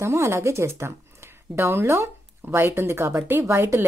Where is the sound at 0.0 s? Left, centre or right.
Right.